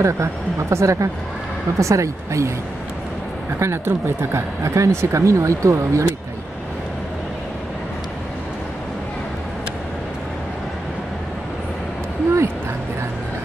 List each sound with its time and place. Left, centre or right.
0.0 s speech: right
3.5 s speech: right
4.6 s speech: right